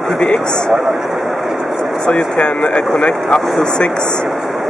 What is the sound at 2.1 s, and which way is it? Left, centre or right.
Speech, left.